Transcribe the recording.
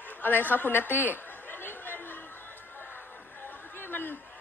อะไรครับคุณนัตตี้ อันนี้เป็น ของที่มัน